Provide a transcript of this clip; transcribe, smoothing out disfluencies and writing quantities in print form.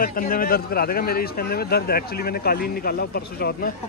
कंधे में दर्द करा देगा, मेरे इस कंधे में दर्द है एक्चुअली। मैंने कालीन निकाला परसों चौथ ना।